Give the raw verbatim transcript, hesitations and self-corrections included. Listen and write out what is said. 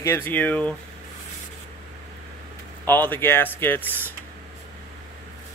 Gives you all the gaskets.